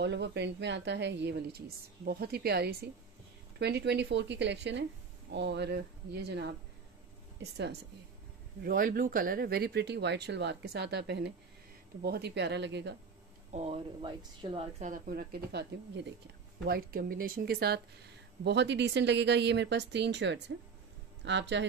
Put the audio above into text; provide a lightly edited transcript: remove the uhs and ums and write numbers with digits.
All over print में आता है। ये वाली चीज़ बहुत ही प्यारी सी 2024 की कलेक्शन है। और ये जनाब इस तरह से royal blue colour है, very pretty. White shalwar के साथ आप पहने तो बहुत ही प्यारा लगेगा। और वाइट शलवार के साथ आपको रख के दिखाती हूँ। ये देखिए, वाइट कॉम्बिनेशन के साथ बहुत ही डिसेंट लगेगा। ये मेरे पास 3 शर्ट्स हैं, आप चाहे।